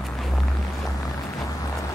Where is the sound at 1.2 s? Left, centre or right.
Left.